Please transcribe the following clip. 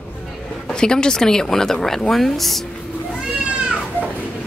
I think I'm just gonna get one of the red ones.